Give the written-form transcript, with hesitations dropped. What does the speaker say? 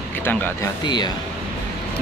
Kita nggak hati-hati ya.